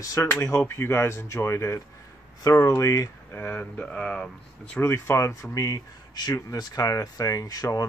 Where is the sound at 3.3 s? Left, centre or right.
Left; by 4.8 s centre.